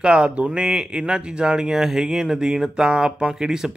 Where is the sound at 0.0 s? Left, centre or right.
Right.